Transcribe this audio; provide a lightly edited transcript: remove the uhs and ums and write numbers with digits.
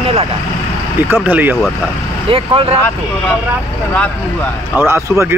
लगा। ये कब ढलैया हुआ था? ये कल रात को। रात में हुआ है। और आज सुबह।